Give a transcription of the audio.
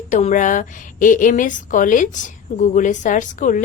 তোমরা AMS college গুগলে search করলে।